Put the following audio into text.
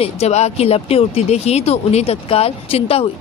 जब आग की लपटें उठती देखी तो उन्हें तत्काल चिंता हुई।